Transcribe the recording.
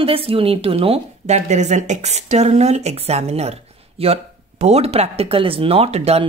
This you need to know that there is an external examiner. Your board practical is not done.